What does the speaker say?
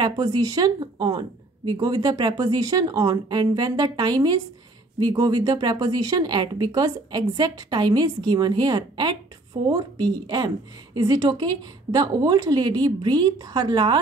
Preposition on. We go with the preposition on, and when the time is, we go with the preposition at, because exact time is given here at 4 p.m. Is it okay? The old lady breathed her last.